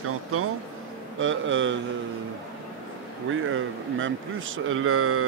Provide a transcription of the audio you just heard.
50 ans, oui, même plus.